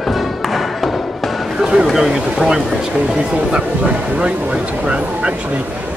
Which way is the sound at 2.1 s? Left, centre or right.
Centre.